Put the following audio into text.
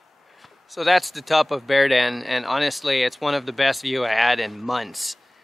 So that's the top of Bearden, and honestly, it's one of the best view I had in months.